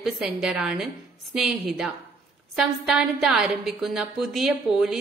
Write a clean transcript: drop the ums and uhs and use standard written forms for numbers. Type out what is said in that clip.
സെന്ററാണ് സ്നേഹിത. സംസ്ഥാനത്ത് ആരംഭിക്കുന്ന പുതിയ പോലീസ്